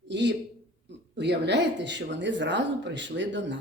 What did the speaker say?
І уявляєте, що вони зразу прийшли до нас.